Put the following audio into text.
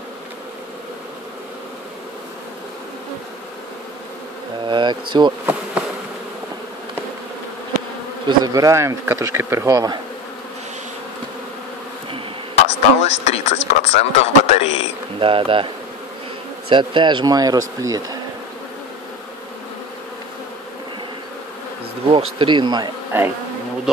Так, цю забираємо, така трошки пергова. Осталось 30% батареи. Да. Ця теж має розплід. З двох сторін має. Ей, неудобно.